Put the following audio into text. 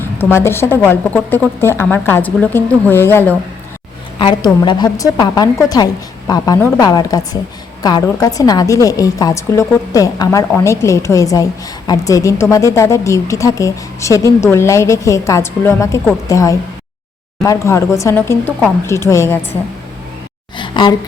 তোমাদের সাথে গল্প করতে করতে আমার কাজগুলো কিন্তু হয়ে গেল। আর তোমরা ভাবছো পাপান কোথায়? পাপান ওর বাবার কাছে। কারোর কাছে না দিলে এই কাজগুলো করতে আমার অনেক লেট হয়ে যায়। আর যেদিন তোমাদের দাদা ডিউটি থাকে সেদিন দোলনায় রেখে কাজগুলো আমাকে করতে হয়। আমার ঘর গোছানো কিন্তু কমপ্লিট হয়ে গেছে। আর।